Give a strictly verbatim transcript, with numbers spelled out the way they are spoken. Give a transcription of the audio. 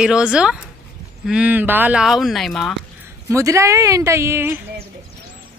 ఈరోజు బాగా లావు ఉన్నాయి మా. ముదిరాయా ఏంటయ్యి?